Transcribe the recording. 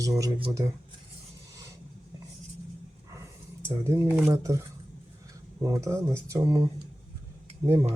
Прозорий буде. Це 1 мм. От, а на цьому немає.